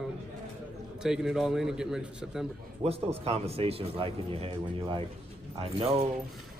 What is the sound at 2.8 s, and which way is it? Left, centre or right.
Speech, right.